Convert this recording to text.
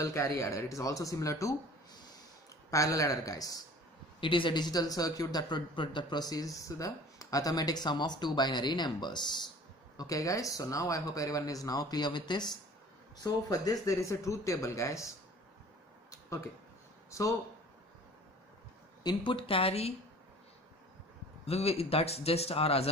Carry adder. It is also similar to parallel adder, guys. It is a digital circuit that processes the arithmetic sum of two binary numbers. Okay guys, so now I hope everyone is now clear with this. So for this there is a truth table, guys. Okay, so input carry, that's just our assumption.